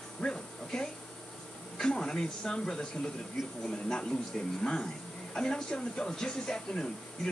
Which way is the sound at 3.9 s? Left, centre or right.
Centre.